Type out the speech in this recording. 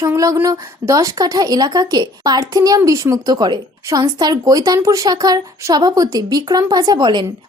সংলগ্ন 10 কাঠা এলাকাকে পার্থেনিয়াম বিষমুক্ত করে। সংস্থার গৈতানপুর শাখার সভাপতি বিক্রম পাজা বলেন,